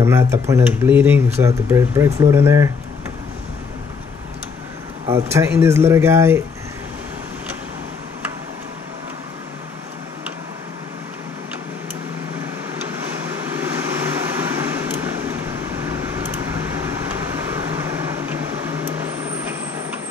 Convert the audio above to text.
I'm not at the point of bleeding. We still have the brake fluid in there. I'll tighten this little guy.